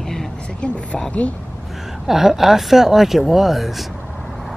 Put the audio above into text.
Yeah, is it getting foggy? I felt like it was.